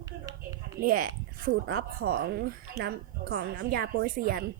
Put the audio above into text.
เนี่ยสูตรลับของน้ำยาโปยเซียน